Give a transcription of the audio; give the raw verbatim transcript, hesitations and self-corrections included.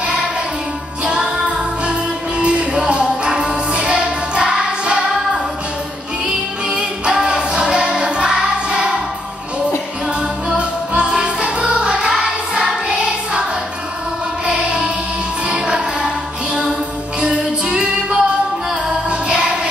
Bienvenue, bienvenue à tous. C'est le montage, pas de limitation, de naufrage, aucun naufrage. Juste pour un aller simple et sans retour au pays du bonheur. Rien que du bonheur. Bienvenue.